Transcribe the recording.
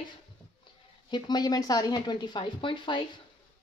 Hip measurements आ रही हैं 25.5।